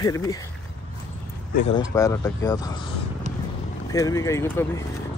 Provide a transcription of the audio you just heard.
फिर भी देख रहे हैं पैर अटक गया था, फिर भी कहीं को तो भी।